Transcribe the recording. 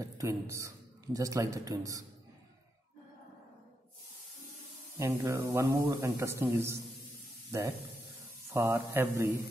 The twins, just like the twins. And one more interesting is that for every